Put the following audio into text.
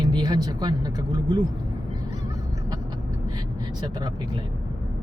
Indihan sa kwan, nagkagulo-gulo sa traffic light.